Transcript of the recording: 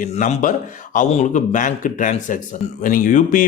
Number, அவங்களுக்கு bank transaction. நீங்கள் UPI.